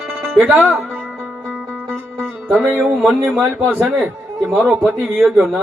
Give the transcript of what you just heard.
બેટા, તને એવું મનની માલ પાસે ને કે મારો પતિ વિયો ગયો. ના.